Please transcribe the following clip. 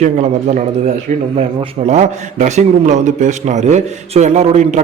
விஷயங்கள் அந்த இடத்துல நடந்தது. அஸ்வின் ரொம்ப எமோஷ்னலாக ட்ரெஸ்ஸிங் ரூமில் வந்து பேசினார். ஸோ எல்லாரோட.